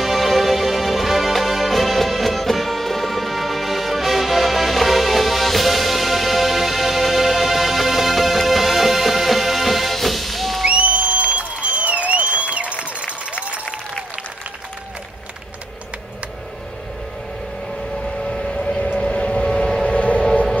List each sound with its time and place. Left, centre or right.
0.0 s music: centre
10.7 s music: right
18.3 s civil defense siren: left
18.9 s a sound: left